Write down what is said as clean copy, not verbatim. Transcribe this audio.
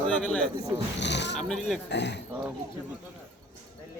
আপনি রিল্যাক্স।